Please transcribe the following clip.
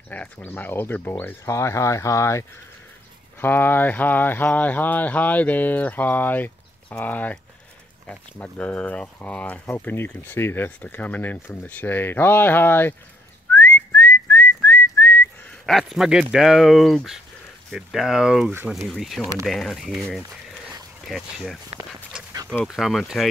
That's one of my older boys. Hi, hi, hi. Hi, hi, hi, hi, hi there. Hi, hi. That's my girl. Hi. Hoping you can see this. They're coming in from the shade. Hi, hi. That's my good dogs. Good dogs. Let me reach on down here and pet you. Folks, I'm going to tell